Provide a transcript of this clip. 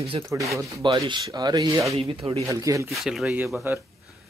से थोड़ी बहुत बारिश आ रही है, अभी भी थोड़ी हल्की हल्की चल रही है बाहर।